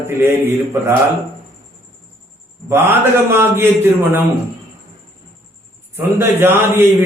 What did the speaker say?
ஏறி இருப்பதால் பாதகமாகிய திருமணம், சொந்த ஜாதியை.